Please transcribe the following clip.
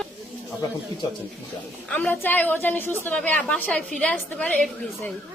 আপনারা এখন কি চাচ্ছেন, কি চান? আমরা চাই ও জানি সুস্থভাবে বাসায় ফিরে আসতে পারে, এটুকুই চাই।